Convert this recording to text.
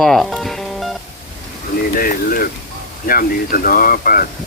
พ่อ วันนี้ได้ฤกษ์ยามดีสนอป้า